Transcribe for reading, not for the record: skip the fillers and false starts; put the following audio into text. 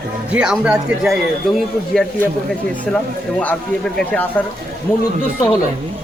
যে আমরা আজকে যাই জঙ্গিপুর জিআরপিএফ এর কাছে এসেছিলাম এবং আরপিএফ এর কাছে আসার মূল উদ্দেশ্য হলো